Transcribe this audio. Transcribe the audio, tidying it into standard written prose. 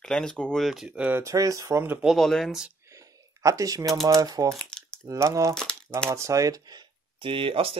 Kleines geholt. Tales from the Borderlands. Hatte ich mir mal vor langer, langer Zeit die erste